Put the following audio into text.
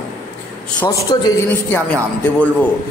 ষষ্ঠ যে জিনিসটি আমি আনতে বলবো,